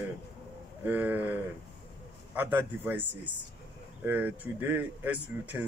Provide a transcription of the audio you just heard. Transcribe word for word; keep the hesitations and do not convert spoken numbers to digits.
uh, other devices. Uh, today, as you can.